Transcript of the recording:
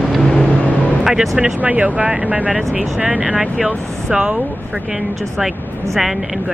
I just finished my yoga and my meditation and I feel so freaking just like zen and good.